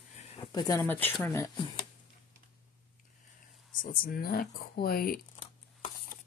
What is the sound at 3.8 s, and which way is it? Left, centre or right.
Speech, left.